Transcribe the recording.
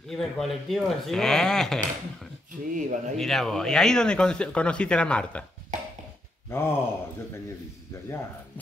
Iba en colectivo, ¿sí? Sí, iban ahí. Mirá vos. ¿Y ahí donde conociste a la Marta? No, yo tenía 16 años.